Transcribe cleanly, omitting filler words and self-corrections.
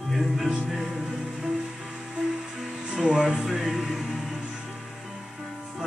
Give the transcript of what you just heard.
End is near, so I face.